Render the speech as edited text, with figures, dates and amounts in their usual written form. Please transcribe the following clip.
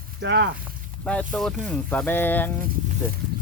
จ้า ใต้ต้นสะแบง